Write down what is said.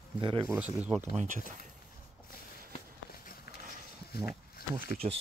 De regulă se dezvoltă mai încet. Nu știu ce.